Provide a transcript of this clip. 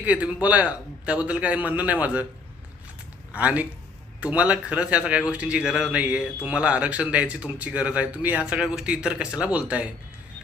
ठीक आहे, तुम्ही बोला, त्याबद्दल काही म्हणणं नाही माझं. आणि तुम्हाला खरंच ह्या सगळ्या गोष्टींची गरज नाही आहे. तुम्हाला आरक्षण द्यायची तुमची गरज आहे. तुम्ही ह्या सगळ्या गोष्टी इतर कशाला बोलताय?